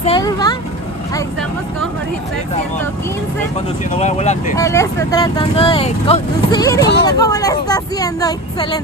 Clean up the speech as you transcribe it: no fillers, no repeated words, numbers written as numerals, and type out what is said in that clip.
Selva. Ahí estamos con Jorge Isaac 115. Voy conduciendo, voy al volante. Él está tratando de conducir y mira cómo lo está haciendo. Excelente.